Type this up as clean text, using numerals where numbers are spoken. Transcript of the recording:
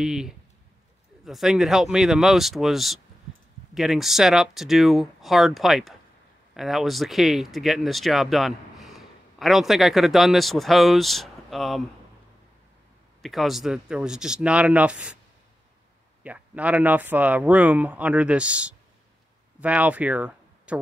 The thing that helped me the most was getting set up to do hard pipe, and that was the key to getting this job done. I don't think I could have done this with hose because there was just not enough room under this valve here to